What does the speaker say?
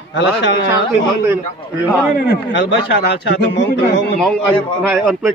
Ala sa. Ala ba sa dal sa tơmong, tơmong. Mong anh, này, ơn plek.